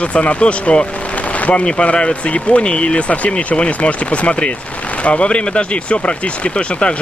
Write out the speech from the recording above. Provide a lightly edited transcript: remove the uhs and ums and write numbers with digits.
На то, что вам не понравится Япония или совсем ничего не сможете посмотреть. Во время дождей все практически точно так же.